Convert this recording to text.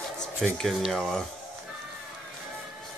It's pink and yellow.